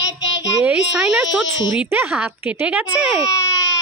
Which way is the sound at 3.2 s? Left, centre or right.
Left.